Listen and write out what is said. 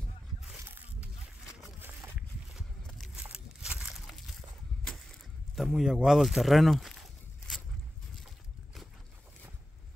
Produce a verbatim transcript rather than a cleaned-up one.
Está muy aguado el terreno.